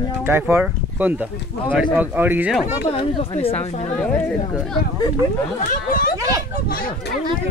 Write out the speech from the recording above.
Driver को नि त अगाडि खिचेनौ।